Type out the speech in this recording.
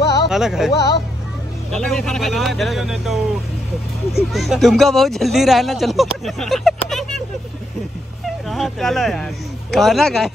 खाना खाए। तुमका बहुत जल्दी रहना, चलो। चलो यार। खाना खाए।